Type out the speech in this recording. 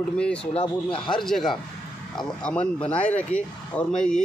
में, सोलापुर में हर जगह अमन बनाए रखे। और मैं ये।